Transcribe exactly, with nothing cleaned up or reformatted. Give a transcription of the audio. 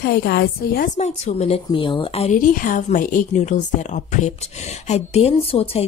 Hey guys, so here's my two minute meal. I already have my egg noodles that are prepped. I then sauteed.